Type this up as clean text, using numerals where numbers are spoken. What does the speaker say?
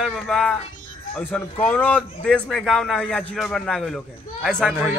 बाबा ऐसा कोनो देश में गांव ना है यहाँ चिल्लर बन ना गए लोग ऐसा कोई।